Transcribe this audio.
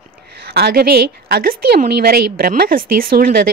ஆகவே அகஸ்திய முனிவரை பிரம்மஹஸ்தி சூழ்ந்தது.